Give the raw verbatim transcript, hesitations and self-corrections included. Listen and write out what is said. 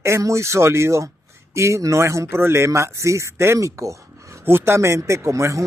Es muy sólido y no es un problema sistémico. Justamente como es un